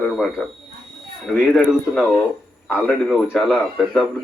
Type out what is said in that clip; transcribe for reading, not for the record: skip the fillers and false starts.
అనమాట. నువ్వేది అడుగుతున్నావో ఆల్రెడీ నువ్వు చాలా పెద్ద.